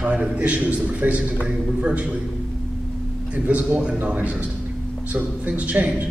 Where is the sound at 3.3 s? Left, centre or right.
Right.